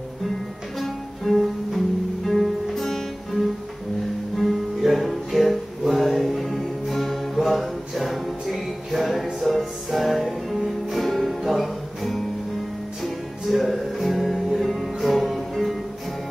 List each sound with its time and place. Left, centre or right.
0.7 s music: centre
4.4 s music: centre